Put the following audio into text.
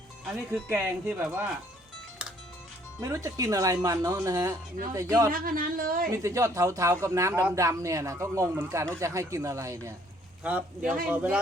อันนี้คือแกงที่แบบว่า ไม่รู้จะกินอะไรมันเนาะนะฮะมีแต่ยอด กินทั้งนั้นเลย มีแต่ยอดเถาๆกับน้ำดำๆเนี่ยนะก็งงเหมือนกันว่าจะให้กินอะไรเนี่ย ครับ เดี๋ยวขอเวลา